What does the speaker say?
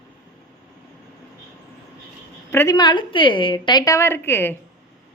பிரதிமா அழுத்து, டைட்டாவா இருக்கு.